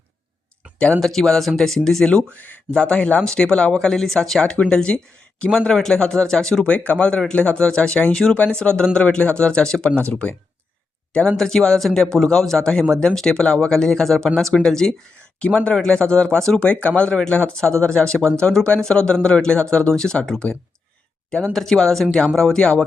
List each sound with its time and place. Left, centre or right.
0.9 s speech: centre
2.0 s speech: left
2.4 s speech: left
2.7 s speech: left
6.7 s speech: left
8.1 s speech: centre
10.1 s speech: left; by 14.9 s centre
15.4 s speech: left
21.5 s speech: centre